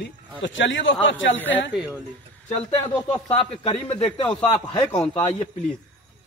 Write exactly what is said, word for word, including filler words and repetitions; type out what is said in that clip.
तो चलिए दोस्तों चलते हैं, चलते हैं दोस्तों सांप के करीब में देखते हैं सांप है कौन सा। आइए प्लीज।